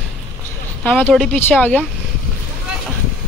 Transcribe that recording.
हाँ मैं थोड़ी पीछे आ गया।